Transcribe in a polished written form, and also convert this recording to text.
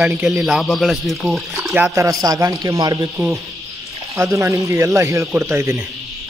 ಸಾಗಾಣಿಕೆಯಲ್ಲಿ ಲಾಭ ಗಳಿಸಬೇಕು, ಯಾವ ಥರ ಸಾಗಾಣಿಕೆ ಮಾಡಬೇಕು, ಅದು ನಾನು ನಿಮಗೆ ಎಲ್ಲ ಹೇಳ್ಕೊಡ್ತಾ ಇದ್ದೀನಿ.